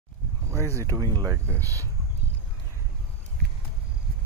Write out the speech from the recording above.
Why is he doing like this?